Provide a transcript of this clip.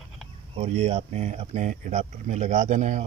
और ये आपने अपने एडाप्टर में लगा देना है।